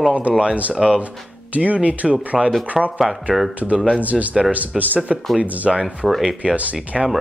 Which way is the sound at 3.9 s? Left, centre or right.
Right.